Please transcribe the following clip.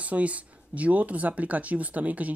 De outros aplicativos também que a gente